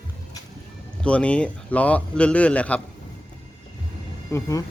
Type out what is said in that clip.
ตัวนี้ล้อลื่นๆเลยครับ อือฮึ